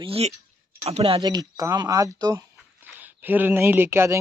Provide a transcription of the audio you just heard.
ये अपने आ जाएगी काम आज, तो फिर नहीं लेके आ जाएंगे।